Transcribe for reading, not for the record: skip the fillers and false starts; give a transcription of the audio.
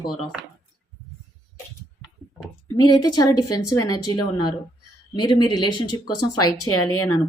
Four of. మీరైతే చాలా defensive ఎనర్జీలో ఉన్నారు. మీరు మీ రిలేషన్షిప్ కోసం ఫైట్ చేయాలి అని.